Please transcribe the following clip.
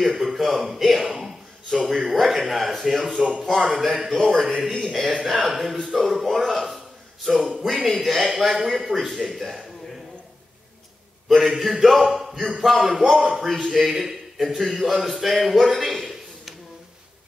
Have become him, so we recognize him, so part of that glory that he has now has been bestowed upon us. So we need to act like we appreciate that. But if you don't, you probably won't appreciate it until you understand what it is.